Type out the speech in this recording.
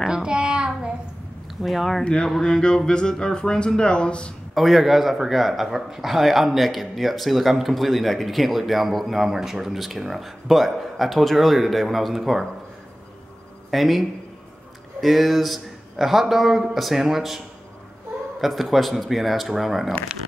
To Dallas. We are. Yeah, we're going to go visit our friends in Dallas. Oh yeah, guys, I forgot. I'm naked. Yeah, see, look, I'm completely naked. You can't look down. No, I'm wearing shorts. I'm just kidding around. But I told you earlier today when I was in the car, Amy, is a hot dog a sandwich? That's the question that's being asked around right now.